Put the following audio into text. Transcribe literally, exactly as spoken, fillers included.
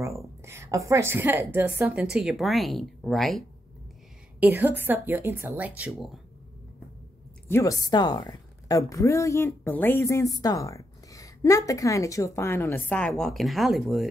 A fresh cut does something to your brain, right? It hooks up your intellectual. You're a star, a brilliant, blazing star. Not the kind that you'll find on the sidewalk in Hollywood.